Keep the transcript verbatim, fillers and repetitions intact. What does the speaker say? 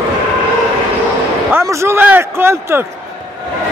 Ajmo Žule, kontakt!